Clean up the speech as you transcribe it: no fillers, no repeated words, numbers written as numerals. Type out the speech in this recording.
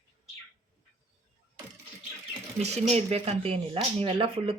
ಮಿಷಿನೇ ಇರಬೇಕಂತ ಏನಿಲ್ಲ, ನೀವೆಲ್ಲ ಫುಲ್ಲು.